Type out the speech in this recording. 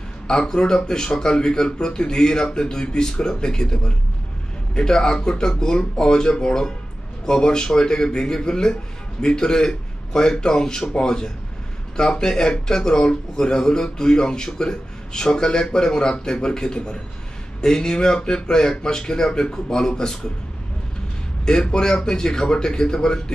আখরোট আপনি সকাল বিকাল প্রতিদিন আপনি 2 পিস করে আপনি খেতে পারেন। এটা আখরোটটা গোল পাওয়া যায়, বড় কভার সহ এটাকে ভেঙে ফেললে ভিতরে কয়েকটা অংশ পাওয়া যায়। তা আপনি একটা করে অল্প করে হলেও 2 অংশ করে সকালে একবার এবং রাত্রে একবার খেতে পারেন। এই নিয়মে আপনি প্রায় 1 মাস খেলে আপনি খুব ভালো কাজ করবেন। এরপরে আপনি যে খাবারটা খেতে পারেন।